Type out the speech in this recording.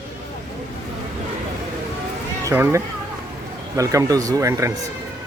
చూడండి, welcome to zoo entrance.